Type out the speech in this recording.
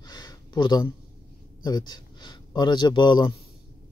Buradan, evet, araca bağlan.